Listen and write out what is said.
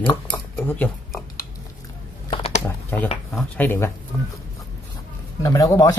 Nước vô. Rồi cho vô, đó, sấy đều ra. Này mình đâu có bỏ.